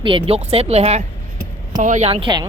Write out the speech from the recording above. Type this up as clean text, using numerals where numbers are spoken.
เปลี่ยนยกเซตเลยฮะ เพราะว่ายางแข็ง